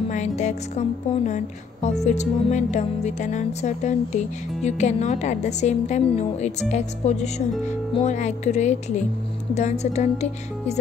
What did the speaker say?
The x component of its momentum with an uncertainty, you cannot at the same time know its x position more accurately. The uncertainty is